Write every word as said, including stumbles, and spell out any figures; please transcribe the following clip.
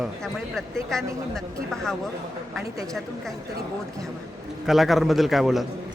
त्यामुळे प्रत्येकाने हे नक्की पाहावं आणि त्याच्यातून काहीतरी बोध घ्यावा. कलाकारांबद्दल काय बोलाल?